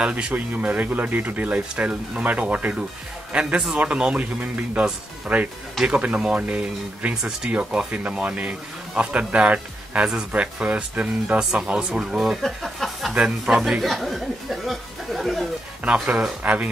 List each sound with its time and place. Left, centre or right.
0.0 s speech: right
7.2 s speech: centre
7.5 s speech: right; by 12.4 s centre
12.4 s a sound: centre
13.1 s speech: centre
13.6 s speech: centre
15.8 s speech: right